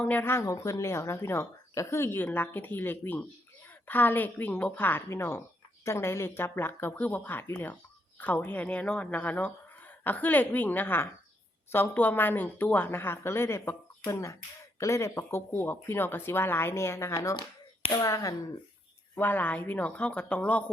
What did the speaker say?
แนวทางของเพิ่นแล้วนะพี่น้องก็คือยืนหลักอยู่ที่เลขวิ่ง ถ้าเลขวิ่งบ่พลาดพี่น้องจังใดเลขจับหลักก็คือบ่พลาดอยู่แล้ว เข้าแท้แน่นอนนะคะเนาะก็คือเลขวิ่งนะคะ สองตัวมาหนึ่งตัวนะคะ ก็เลยได้ประเพิ่นนะก็เลยได้ประกบคู่ออกพี่น้องก็สิว่าหลายแน่นะคะเนาะแต่ว่าหัน ว่าหลายพี่น้องเข้าก็ต้องรอ